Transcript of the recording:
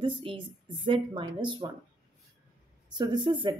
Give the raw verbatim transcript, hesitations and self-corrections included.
This is z minus one. So this is z.